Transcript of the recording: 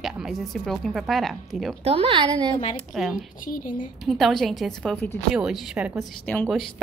Mas esse Broken vai parar, entendeu? Tomara, né? Tomara que tire, né? Então, gente, esse foi o vídeo de hoje. Espero que vocês tenham gostado.